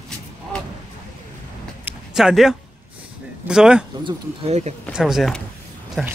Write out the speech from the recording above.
자, 안 돼요? 네. 무서워요? 연습 좀 더 해야겠다. 자, 보세요. 자.